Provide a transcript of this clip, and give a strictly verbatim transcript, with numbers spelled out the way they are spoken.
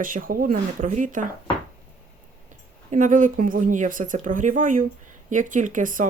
Ще холодна, не прогріта. І на великому вогні я все це прогріваю. Як тільки сало